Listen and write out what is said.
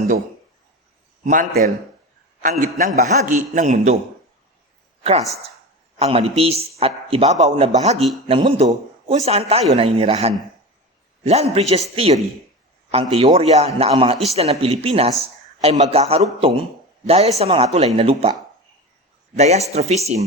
Mundo. Mantle, ang gitnang bahagi ng mundo. Crust, ang manipis at ibabaw na bahagi ng mundo kung saan tayo naninirahan. Land Bridges Theory, ang teorya na ang mga isla ng Pilipinas ay magkakarugtong dahil sa mga tulay na lupa. Diastrophism.